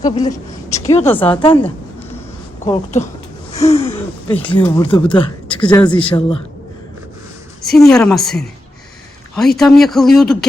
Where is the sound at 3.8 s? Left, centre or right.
Centre.